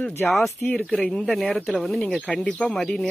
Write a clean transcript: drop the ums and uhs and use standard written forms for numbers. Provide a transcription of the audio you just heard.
ஜாஸ்தி இருக்கிற இந்த நேரத்தில் வந்து நீங்கள் கண்டிப்பாக மதிய